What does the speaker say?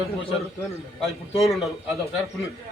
పోసారు. ఇప్పుడు తోలు ఉండరు. అది ఒకసారి.